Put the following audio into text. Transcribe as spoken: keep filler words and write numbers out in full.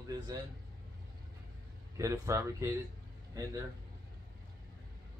This in, get it fabricated in there.